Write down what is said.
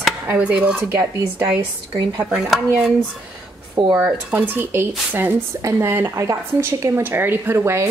I was able to get these diced green pepper and onions for 28 cents. And then I got some chicken, which I already put away.